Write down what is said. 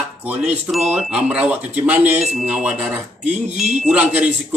Kolesterol, merawat kencing manis, mengawal darah tinggi, kurangkan risiko.